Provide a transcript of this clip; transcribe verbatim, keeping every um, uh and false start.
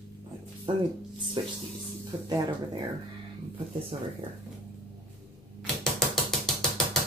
Let me switch these. Put that over there and put this over here.